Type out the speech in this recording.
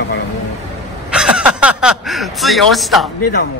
からもう。つい押した。値段も。